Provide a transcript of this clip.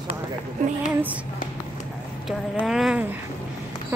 Man's.